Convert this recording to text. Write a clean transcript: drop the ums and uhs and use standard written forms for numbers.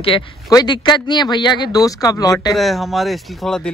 के कोई दिक्कत नहीं है, भैया के दोस्त का प्लॉट है हमारे, इसलिए थोड़ा।